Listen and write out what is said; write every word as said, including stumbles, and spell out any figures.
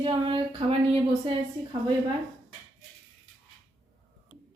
আমরা খাবার নিয়ে বসে আছি, খাবো এবার।